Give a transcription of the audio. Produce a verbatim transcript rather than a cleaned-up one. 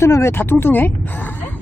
왜 다 뚱뚱해?